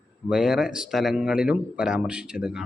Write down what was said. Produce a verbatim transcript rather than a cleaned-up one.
വേറെ സ്ഥലങ്ങളിലും പരാമർശിച്ചത് കാണാം.